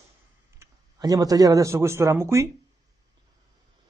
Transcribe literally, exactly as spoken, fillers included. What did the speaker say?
Andiamo a tagliare adesso questo ramo qui.